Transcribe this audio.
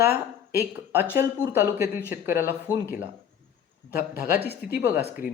एक अचलपूर तालुक्यातील शेतकऱ्याला फोन केला. ढगाची स्थिती बघा स्क्रीन.